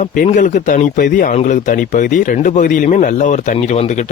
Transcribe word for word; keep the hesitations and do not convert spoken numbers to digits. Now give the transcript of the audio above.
பெண்களுக்கு தனிப்பகுதி, ஆண்களுக்கு தனிப்பகுதி, ரெண்டு பகுதியிலுமே நல்ல ஒரு தண்ணீர் வந்துகிட்டு.